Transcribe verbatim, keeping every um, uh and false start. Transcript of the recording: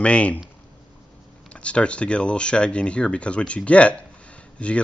Mane. It starts to get a little shaggy in here because what you get is you get